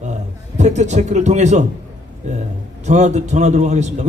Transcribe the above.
팩트 체크를 통해서 전하도록 하겠습니다.